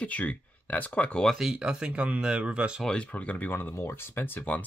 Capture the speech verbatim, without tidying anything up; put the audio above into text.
Pikachu. That's quite cool. I think I think on the reverse holo, he's probably gonna be one of the more expensive ones.